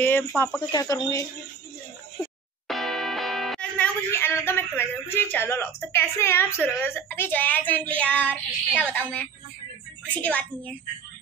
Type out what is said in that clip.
पापा का क्या करूँगी? मैं खुशी and welcome back to my channel Khushi चलो व्लॉग्स। तो कैसे हैं आप सब? अभी जो है अर्जेंटली यार क्या बताऊँ मैं, खुशी की बात नहीं है।